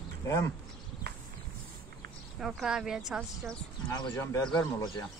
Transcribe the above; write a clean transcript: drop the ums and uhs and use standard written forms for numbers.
Değil mi? Yok abi ya, çalışacağız. Ne yapacağım? Berber mi olacağım?